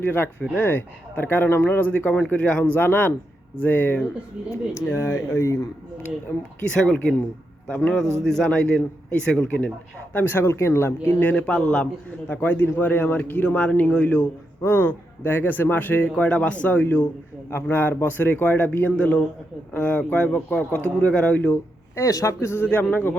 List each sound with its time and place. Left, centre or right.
0.0 s speech: left
2.7 s speech: left
4.7 s speech: left
6.6 s speech: centre
8.2 s speech: centre
10.1 s speech: left
10.4 s a man's voice: left
11.2 s speech: left
12.3 s speech: left
14.6 s speech: left; by 21.5 s centre
21.5 s a man's voice: left